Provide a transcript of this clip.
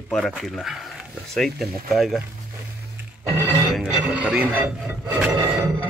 Para que el aceite no caiga, se venga la Catarina.